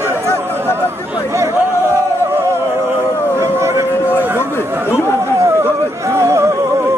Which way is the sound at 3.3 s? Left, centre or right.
Right.